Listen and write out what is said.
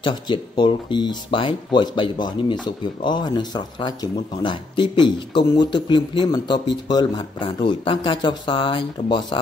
ចុះជាតិពុលពីស្បែកធ្វើឲ្យស្បែករបស់នេះមានសុខភាពល្អហើយនិងស្រស់ថ្លាជាងមុនផងដែរ។ ទី2 កុំងូតទឹកភ្លាមៗបន្ទាប់ពីធ្វើលំហាត់ប្រាណរួច។ តាមការចុះផ្សាយរបស់សារ